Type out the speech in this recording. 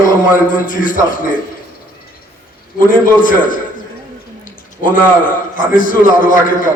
মঈনুদ্দিন চিশতি উনি বলছেন ওনার আনিসুল আরওয়াহ।